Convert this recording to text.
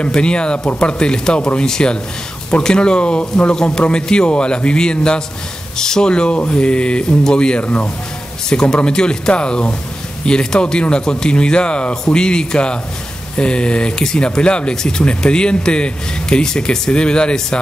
Empeñada por parte del Estado provincial, porque no lo comprometió a las viviendas solo un gobierno, se comprometió el Estado, y el Estado tiene una continuidad jurídica que es inapelable. Existe un expediente que dice que se debe dar